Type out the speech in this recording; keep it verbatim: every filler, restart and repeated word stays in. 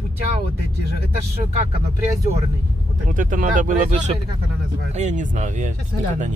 Путя вот эти же. Это ж как оно, Приозерный. Вот, Вот это надо было бы, чтоб Приозерный или как она называется? А я не знаю, я никогда Сейчас гляну. Не.